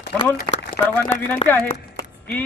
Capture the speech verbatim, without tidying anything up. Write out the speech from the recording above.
म्हणून सर्वांना विनंती आहे की.